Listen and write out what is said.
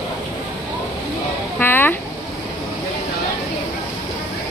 Ha?